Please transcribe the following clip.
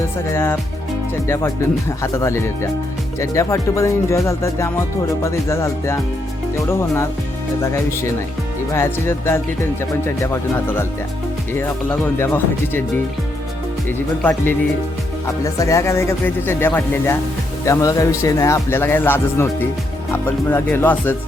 सगळ्या चड्ड्या फाटून हातात आलेल्या होत्या. चड्ड्या फाटूपर्यंत एन्जॉय झालता, त्यामुळे थोडंफार इजा झालत्या, तेवढं होणार, त्याचा काही विषय नाही. ही बाहेरची जनता आलती, त्यांच्या पण चड्ड्या फाटून हातात आलत्या. हे आपला गोंद्या बाबाची चड्डी, त्याची पण फाटलेली. आपल्या सगळ्या कार्यकर्त्यांच्या चड्ड्या फाटलेल्या, त्यामुळं काही विषय नाही. आपल्याला काही लाजच नव्हती. आपण गेलो असंच.